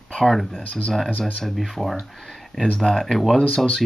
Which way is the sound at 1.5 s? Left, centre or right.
Centre.